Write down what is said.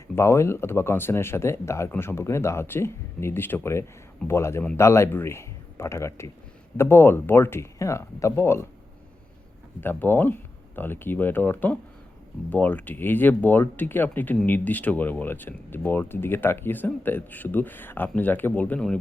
Vowel অথবা কনসোনেন্টের সাথে দার কোনো সম্পর্ক নেই, দা হচ্ছে নির্দিষ্ট করে বলা, যেমন the library, পাঠাগারটি, the ball, বলটি, হ্যাঁ, the ball, the ball, তাহলে কী বা এটার অর্থ বলটি। এই যে বলটিকে আপনি একটি নির্দিষ্ট করে বলেছেন, যে বলটির দিকে তাকিয়েছেন, তাই শুধু আপনি যাকে বলবেন উনি।